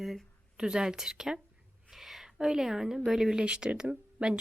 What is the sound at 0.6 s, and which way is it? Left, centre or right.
Speech, centre.